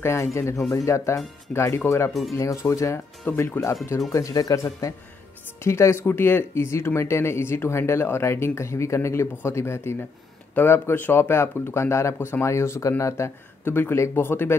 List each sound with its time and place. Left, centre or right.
0.0 s speech: left
3.3 s speech: left
4.1 s speech: left